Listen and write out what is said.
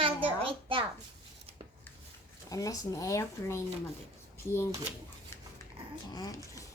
만들고 있어. 연나 씨는 airplane을 만들고 있어요. 비행기예요. 이렇게.